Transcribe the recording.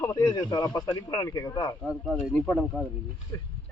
Sir, బస్తా నింపడానికే కదా. కాదు కాదు, నింపడం కాదు ఇది.